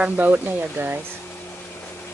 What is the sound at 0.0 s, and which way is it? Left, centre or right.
Speech, right.